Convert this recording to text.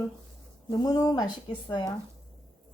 너무너무 맛있겠어요.